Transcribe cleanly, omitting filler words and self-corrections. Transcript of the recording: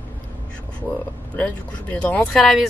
Du coup, là, du coup, je suis obligée de rentrer à la maison.